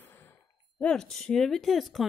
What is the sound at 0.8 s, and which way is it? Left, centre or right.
Speech, centre.